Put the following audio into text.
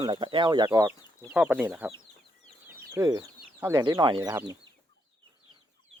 แล้วก็แอ่วอยากออก พอปานนี้แหละครับ คือเฮาเลี้ยงเด็กน้อยนี่แหละครับนี่